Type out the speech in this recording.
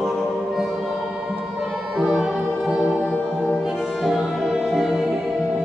(no speech)